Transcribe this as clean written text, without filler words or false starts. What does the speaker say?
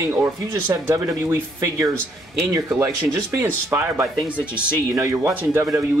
Or if you just have WWE figures in your collection, just be inspired by things that you see. You know, you're watching WWE